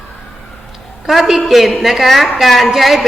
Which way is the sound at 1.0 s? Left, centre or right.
Centre.